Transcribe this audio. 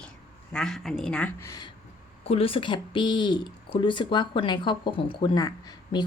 นะ อันนี้นะ คุณรู้สึก happy คุณรู้สึกว่าคนในครอบครัวของคุณน่ะมี